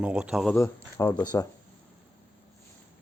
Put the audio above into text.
Qonaq otağıdır. Hardasa.